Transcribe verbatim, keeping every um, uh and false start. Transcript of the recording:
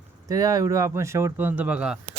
तर या व्हिडिओ आपण शेवटपर्यंत बघा.